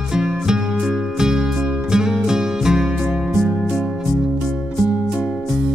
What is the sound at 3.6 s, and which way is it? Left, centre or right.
Music, centre.